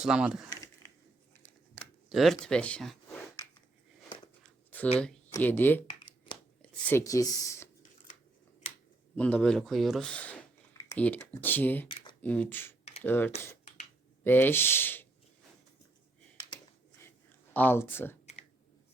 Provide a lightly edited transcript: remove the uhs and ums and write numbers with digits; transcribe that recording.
Açılamadık. 4, 5. 6, 7, 8. Bunu da böyle koyuyoruz. 1, 2, 3, 4, 5, 6.